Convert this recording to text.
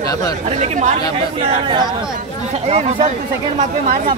अरे लेकिन मार के बुलाया ना यार। ए विशाल, तू सेकंड मार्क पे मारना।